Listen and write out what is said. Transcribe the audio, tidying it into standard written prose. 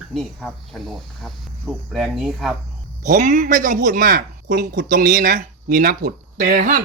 นี่ครับโฉนดครับรูปแปลงนี้ครับ ผมไม่ต้องพูดมาก คุณขุดตรงนี้นะ มีน้ำผุด แต่ห้าม